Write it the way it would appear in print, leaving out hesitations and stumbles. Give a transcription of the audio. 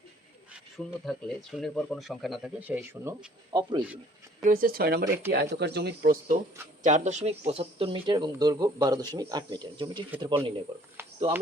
শূন্য থাকলে, শূন্যের পর কোনো সংখ্যা না থাকলে সেই শূন্য অপ্রয়োজনীয়। রয়েছে 6 নম্বরে, একটি আয়তকার জমির প্রস্থ 4.75 মিটার এবং দৈর্ঘ্য 12.8 মিটার, জমিটির ক্ষেত্রফল নির্ণয় করো। তো আমরা